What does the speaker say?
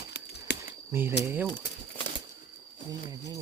มีแล้ว นี่ไงนี่